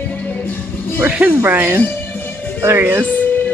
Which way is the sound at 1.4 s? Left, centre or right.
Right.